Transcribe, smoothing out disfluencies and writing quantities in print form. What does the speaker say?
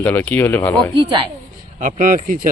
তাহলে কি হলে ভালো হয়? ও কি চায়? আপনারা কি?